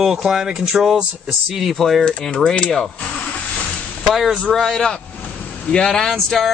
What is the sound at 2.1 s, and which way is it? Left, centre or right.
Speech, centre.